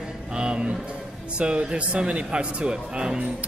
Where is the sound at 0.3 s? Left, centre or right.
Centre.